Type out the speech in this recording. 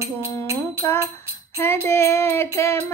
का है देख।